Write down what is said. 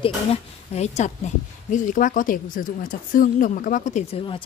Tiện các nhá. Đấy, chặt này. Ví dụ như các bác có thể sử dụng là chặt xương cũng được, mà các bác có thể sử dụng là chặt.